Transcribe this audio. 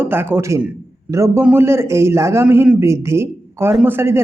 তা কঠিন। দ্রব্যমূল্যের এই লাগামহীন বৃদ্ধি কর্মচারীদের।